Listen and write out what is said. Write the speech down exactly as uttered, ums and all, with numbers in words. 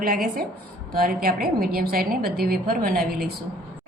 લાગે છે. તો આ રીતે આપણે મીડિયમ સાઇઝની બધી વેફર બનાવી લઈશું.